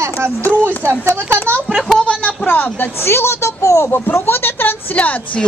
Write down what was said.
Друзям, телеканал «Прихована правда» цілодобово проводить трансляцію.